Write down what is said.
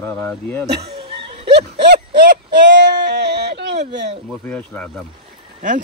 راه ديالها. ما فيهاش العظم.